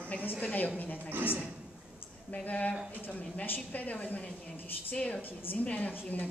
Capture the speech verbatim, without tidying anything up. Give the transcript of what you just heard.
Megveszik, a nagyok mindent megvesznek. Meg uh, itt van egy másik példa, hogy van egy ilyen kis cég, aki Zimbrának hívnak.